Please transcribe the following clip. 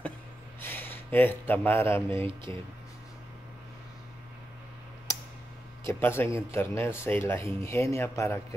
Esta mara, men, que pasa en internet se las ingenia para